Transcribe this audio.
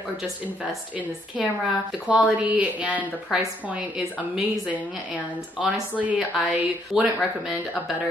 Or just invest in this camera. The quality and the price point is amazing, and honestly, I wouldn't recommend a better